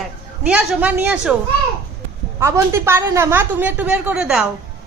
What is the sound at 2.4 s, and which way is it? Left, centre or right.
A woman's voice, centre.